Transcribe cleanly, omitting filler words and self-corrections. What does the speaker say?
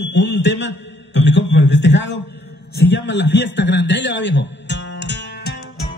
Un tema para mi compa, para el festejado. Se llama La Fiesta Grande. Ahí le va, viejo.